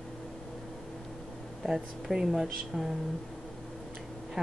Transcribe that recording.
That's pretty much how.